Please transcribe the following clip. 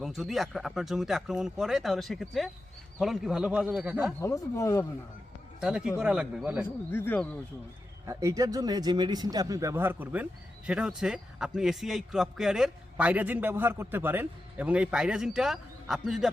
এবং যদি আপনার জমিতে আক্রমণ করে তাহলে সেক্ষেত্রে ফলন কি ভালো পাওয়া যাবে কাকা? না, ভালো তো পাওয়া যাবে না। তাহলে কি করা লাগবে বলেন? ওষুধ দিতে হবে ওষুধ। আর এইটার জন্য যে মেডিসিনটা আপনি ব্যবহার করবেন সেটা হচ্ছে আপনি এসিআই ক্রপ কেয়ারের পাইরাজিন ব্যবহার করতে পারেন। এবং এই পাইরাজিনটা আপনি যদি